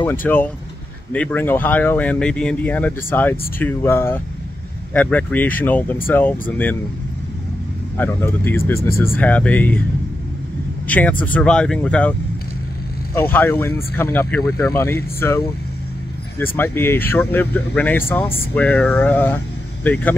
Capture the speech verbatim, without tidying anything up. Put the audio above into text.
Until neighboring Ohio and maybe Indiana decides to uh, add recreational themselves, and then I don't know that these businesses have a chance of surviving without Ohioans coming up here with their money. So this might be a short-lived renaissance where uh, they come